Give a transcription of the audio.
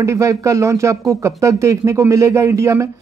का लॉन्च आपको कब तक देखने को मिलेगा इंडिया में।